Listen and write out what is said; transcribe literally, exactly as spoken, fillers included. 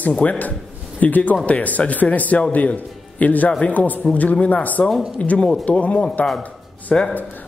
cinquenta. E o que acontece? A diferencial dele, ele já vem com os plugs de iluminação e de motor montado, certo?